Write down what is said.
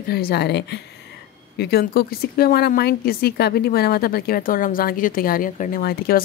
घर जा रहे हैं, क्योंकि उनको किसी को हमारा माइंड किसी का भी नहीं बना हुआ था, बल्कि मैं तो रमज़ान की जो तैयारियां करने वाली थी कि बस।